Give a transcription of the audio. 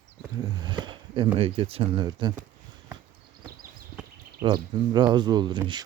Emeği geçenlerden Rabbim razı olur inşallah.